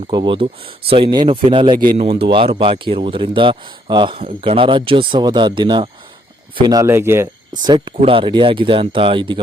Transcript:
ಅನ್ಕೋಬಹುದು. So ಇನ್ನೇನು ಫಿನಾಲೆಗೆ ಇನ್ನು ಒಂದು ವಾರ ಬಾಕಿ ಇರುವುದರಿಂದ ಗಣರಾಜ್ಯೋತ್ಸವದ ದಿನ ಫಿನಾಲೆಗೆ ಸೆಟ್ ಕೂಡ ರೆಡಿಯಾಗಿದೆ ಅಂತ ಇದೀಗ.